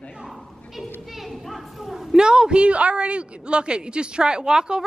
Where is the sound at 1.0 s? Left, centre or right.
Centre.